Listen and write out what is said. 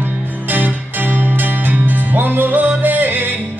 One more day.